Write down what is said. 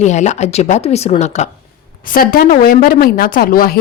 लिहायला अजिबात विसरू नका. सध्या नोव्हेंबर महिना चालू आहे.